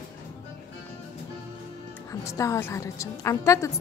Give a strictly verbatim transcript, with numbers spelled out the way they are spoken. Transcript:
Амттай хоол харагдаж байна. Амтаад.